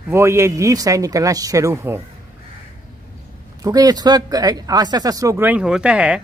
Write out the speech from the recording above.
वो ये लीव्स है निकलना शुरू हो, क्योंकि ये थोड़ा आस्ता आस्ता स्लो ग्रोइंग होता है।